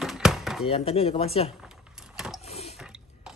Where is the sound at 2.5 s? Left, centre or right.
Centre.